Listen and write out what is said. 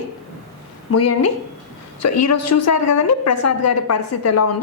ముయ్యండి. So ఈరోజు చూశారు కదండి ప్రసాద్ గారి పరిస్థితి ఎలా ఉందో.